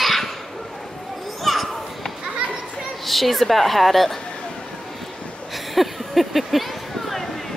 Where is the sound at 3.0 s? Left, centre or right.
Centre.